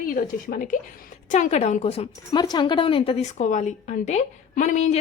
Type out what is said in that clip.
ఇది వచ్చేసి మనకి చంక డౌన్ కోసం. మరి చంక డౌన్ ఎంత తీసుకోవాలి అంటే మనం ఏం